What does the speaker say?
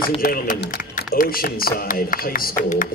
Ladies and gentlemen, Oceanside High School.